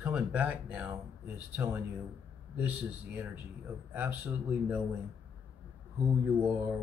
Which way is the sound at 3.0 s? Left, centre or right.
Centre.